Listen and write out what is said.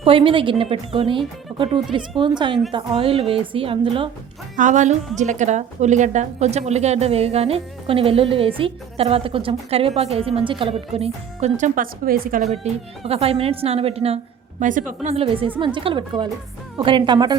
పొయ్యి మీద గిన్నె పెట్టుకొని ఒక 2-3 స్పూన్స్ అంత ఆయిల్ వేసి అందులో ఆవాలు, జీలకర్ర, ఉల్లిగడ్డ, కొంచెం ఉల్లిగడ్డ వేయగానే కొన్ని వెల్లుల్లి వేసి తర్వాత కొంచెం కరివేపాకు వేసి మంచిగా కలబెట్టుకొని కొంచెం పసుపు వేసి కలబెట్టి ఒక 5 మినిట్స్ నానబెట్టిన మైసూర్ పప్పును అందులో వేసేసి మంచిగా కలబెట్టుకోవాలి. ఒక 2 టమాటాలు.